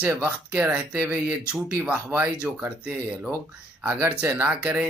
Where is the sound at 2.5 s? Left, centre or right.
Centre.